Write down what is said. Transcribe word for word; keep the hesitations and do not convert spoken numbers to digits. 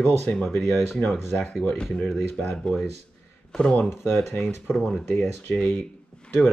You've all seen my videos, you know exactly what you can do to these bad boys. Put them on thirteens, put them on a D S G, do